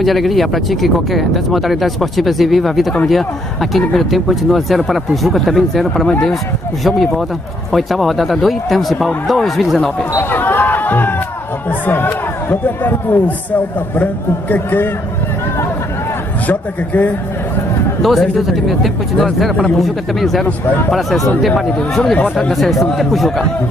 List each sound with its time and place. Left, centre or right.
0.0 s speech: centre
10.3 s a sound: left
11.8 s a man's voice: left
16.4 s a man's voice: left
18.0 s speech: centre
20.4 s a man's voice: left
21.4 s speech: centre
22.1 s speech: left
22.5 s speech: centre